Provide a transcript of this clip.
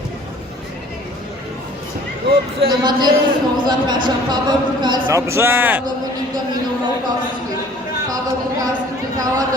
Na matę ósmą zapraszam Paweł Puchalski. Dobrze. Dominik Domino Małkowski. Paweł Puchalski, Pychała.